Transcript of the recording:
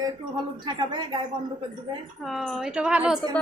একটু হলুদ ঠেকাবে, গায়ে বন্ধ করে দিবে। ও, এটা ভালো হতো তো।